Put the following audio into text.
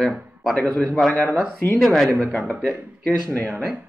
Particular solution പറയാൻ കാരണം എന്താ? സീന്റെ വാല്യൂ നമ്മൾ കണ്ടെത്തിയ ഇക്വേഷനെയാണ്.